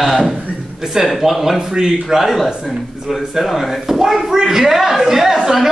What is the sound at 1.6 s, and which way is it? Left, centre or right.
A man's voice, centre.